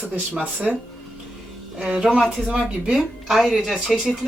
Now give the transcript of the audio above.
Sıkışması, romatizma gibi ayrıca çeşitli